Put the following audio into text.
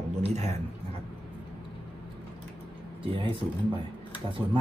ตัวนี้แทนนะครับ เจียให้สูงขึ้นไปแต่ส่วนมาก